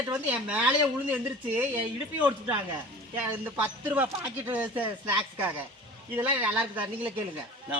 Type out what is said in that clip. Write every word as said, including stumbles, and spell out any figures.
வந்து என் மேலேயே உளுந்து எந்திரிச்சு என் இடுப்பையும் ஒடிச்சுட்டாங்க இந்த பத்து ரூபாய் பாக்கெட் ஸ்நாக்ஸ்க்காக. இதெல்லாம் நல்லா இருக்குதா? நீங்களே கேளுங்க. நான்.